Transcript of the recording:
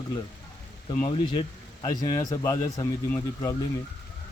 तर माऊली शेठ, अशी नाही असं बाजार समितीमध्ये प्रॉब्लेम आहे.